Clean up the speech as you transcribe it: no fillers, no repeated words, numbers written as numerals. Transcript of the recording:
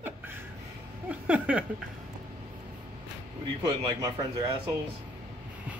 What are you putting, like, my friends are assholes?